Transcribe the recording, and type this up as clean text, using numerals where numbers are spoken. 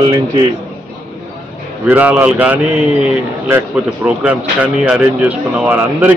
నుంచి విరాళాలు కానీ లేకపోతే ప్రోగ్రామ్స్ కానీ అరేంజ్ చేసుకున్న వారందరికీ.